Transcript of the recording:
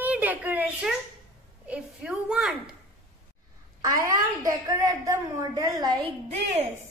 Decoration if you want. I have decorated the model like this.